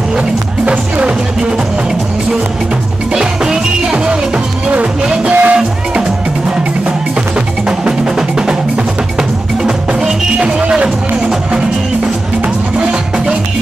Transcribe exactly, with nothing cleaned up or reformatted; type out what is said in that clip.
Ó sì ò jẹ́ bí ọmọ ṣe. Bóyá mo níyàwó kan ò lówó. Mo níyàwó kan. Àbáyá mo ní.